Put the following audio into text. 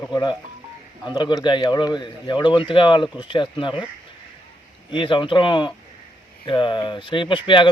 కూడా అందరూ కూడా ఎవడ వంతుగా వాళ్ళు కృషి చేస్తున్నారు. ఈ సంవత్సరం శ్రీపుష్పయాగం.